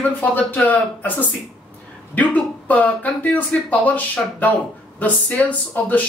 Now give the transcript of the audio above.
Given for that assessee. Due to continuously power shutdown, the sales of the